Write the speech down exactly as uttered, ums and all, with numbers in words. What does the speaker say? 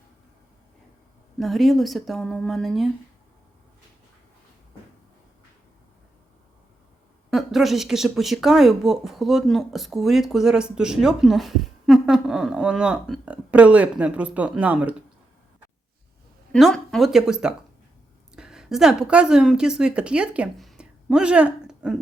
Нагрілося, та воно в мене, ні? Ну, трошечки ще почекаю, бо в холодну сковорідку зараз тут шльопну, воно прилипне просто намертво. Ну, от якось так. Не знаю, показую вам ті свої котлетки. Може,